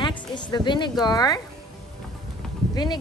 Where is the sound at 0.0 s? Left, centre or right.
Centre.